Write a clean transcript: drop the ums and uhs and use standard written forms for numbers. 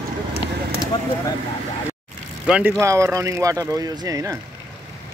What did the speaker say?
24 our running water हो यो चाहिँ हैन।